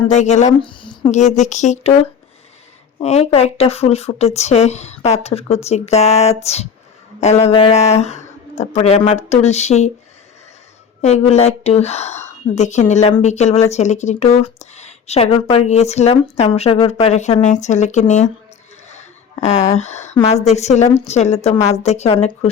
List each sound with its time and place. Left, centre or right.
0.0 s speech: left
3.0 s speech: left
11.0 s a woman's voice: left